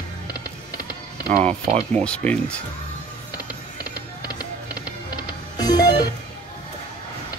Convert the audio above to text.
Oh, 5 more spins.